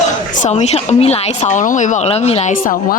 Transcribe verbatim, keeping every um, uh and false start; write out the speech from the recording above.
เสามีมีหลายเสาน้องเหมยบอกแล้วมีหลายเสามาก